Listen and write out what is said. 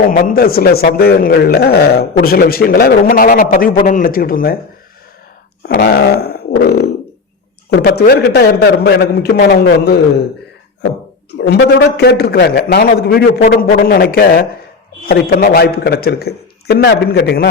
வந்த சில சந்தேகங்களில் ஒரு சில விஷயங்களை ரொம்ப நாளாக நான் பதிவு பண்ணணும்னு நினச்சிக்கிட்டு இருந்தேன். ஆனால் ஒரு 10 பேர்கிட்ட என்கிட்ட ரொம்ப எனக்கு முக்கியமானவங்க வந்து ரொம்ப தடவை கேட்டிருக்கிறாங்க. நானும் அதுக்கு வீடியோ போடணும்னு நினைக்க அது இப்போ தான் வாய்ப்பு கிடச்சிருக்கு. என்ன அப்படின்னு கேட்டிங்கன்னா,